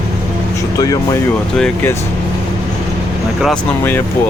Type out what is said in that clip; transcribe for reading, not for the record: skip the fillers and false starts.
Що то йо-майо, то якесь на красному є поле.